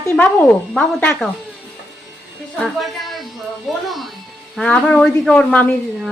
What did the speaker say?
বাবু বাবু তাকাও। হ্যাঁ, আবার ওইদিকে ওর মামির।